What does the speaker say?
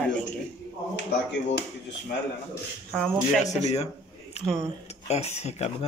ताकि वो उसकी जो स्मेल है ना, हाँ वो ये ऐसे लिया, ऐसे कर।